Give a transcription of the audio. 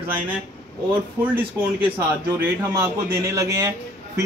Design है और full discount के साथ जो रेट हम आपको देने लगे हैं।